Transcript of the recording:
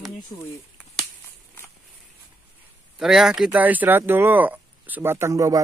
Menyusui. Ntar ya, kita istirahat dulu sebatang dua batang.